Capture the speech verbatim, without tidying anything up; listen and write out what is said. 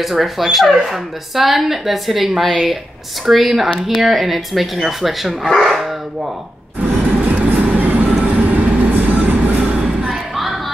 There's a reflection from the sun that's hitting my screen on here, and it's making a reflection on the wall.